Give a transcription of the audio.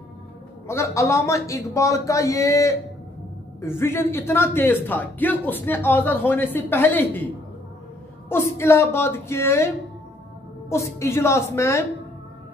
मगर अल्लामा इकबाल का ये विजन इतना तेज था कि उसने आज़ाद होने से पहले ही उस इलाहाबाद के उस इजलास में।